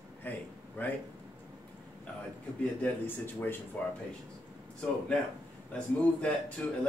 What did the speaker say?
Hey, right? It could be a deadly situation for our patients. So now, let's move that to